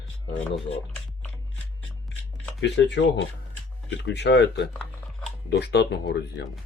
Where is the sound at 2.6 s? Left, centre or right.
Left.